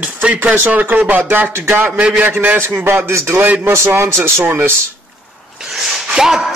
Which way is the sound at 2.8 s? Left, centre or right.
Right.